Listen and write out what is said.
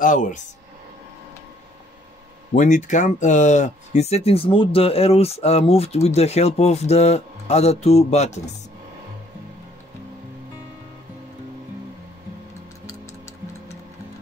Hours. When it comes in settings mode, the arrows are moved with the help of the other two buttons.